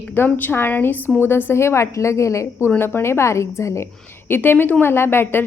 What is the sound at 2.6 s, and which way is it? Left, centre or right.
A woman's voice, left.